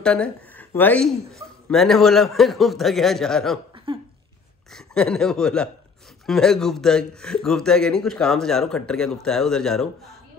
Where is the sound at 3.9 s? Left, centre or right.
Centre.